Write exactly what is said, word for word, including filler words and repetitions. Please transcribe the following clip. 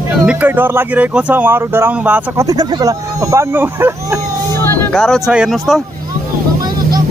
निकै डर लागिरहेको छ, उहाँहरू डराउनु भएको छ। कति कति बेला बाङ्गो गाह्रो छ हेर्नुहोस् त।